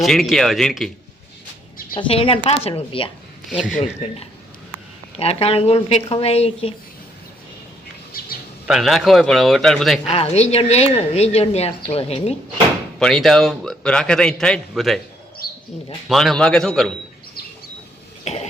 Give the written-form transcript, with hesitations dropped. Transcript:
ઝીણકી આવે, ઝીણકી. પછી એને 5 રૂપિયા એક ગુલ્ફીના. કે અટાણે ગુલ્ફી ખવાય કે. પણ ના ખવાય, પણ હવે અટાણે બધા. હા, વીજોડી આવ્યો, વીજોડી આપતો હશે નહીં. પણ એ તો રાખે તો જ થાય ને બધાય. માણસ માગે શું કરવું?